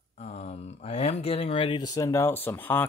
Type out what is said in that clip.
I am getting ready to send out some